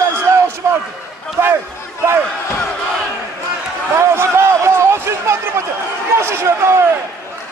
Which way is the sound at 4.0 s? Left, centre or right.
Right.